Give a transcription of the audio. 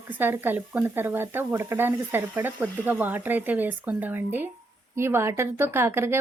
ఒకసారి కలుపుకున్న తర్వాత ఉడకడానికి సరిపడా కొద్దిగా వాటర్ అయితే వేసుకుందామండి. ఈ వాటర్తో కాకరకాయ.